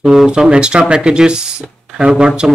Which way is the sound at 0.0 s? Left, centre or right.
Centre.